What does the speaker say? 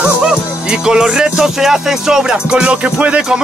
Y con los restos se hacen sobras, con lo que puede comer.